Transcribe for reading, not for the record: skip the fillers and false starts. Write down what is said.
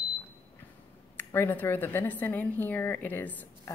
We're gonna throw the venison in here. It is